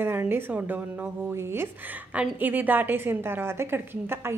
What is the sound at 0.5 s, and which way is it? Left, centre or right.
Speech, centre.